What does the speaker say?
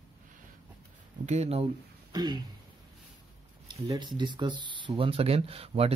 Okay, now let's discuss once again what